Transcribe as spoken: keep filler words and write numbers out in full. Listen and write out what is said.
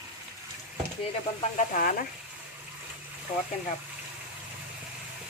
โอเคเดี๋ยวปันตั้งกระถานะ ทอดกันครับ